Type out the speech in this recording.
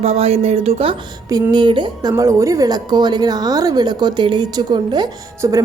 ഭവ എന്നെഴുതുക. പിന്നീട് നമ്മൾ ഒരു വിളക്കോ അല്ലെങ്കിൽ 6 വിളക്കോ തെളിയിച്ചുകൊണ്ട്.